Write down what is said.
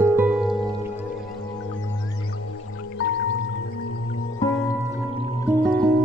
(no speech)